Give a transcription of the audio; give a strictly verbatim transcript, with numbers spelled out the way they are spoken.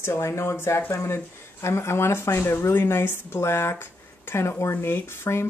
Still, I know exactly I'm gonna, I'm, I wanna find a really nice black kind of ornate frame.